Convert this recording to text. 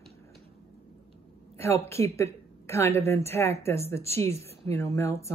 Help keep it kind of intact as the cheese, you know, melts.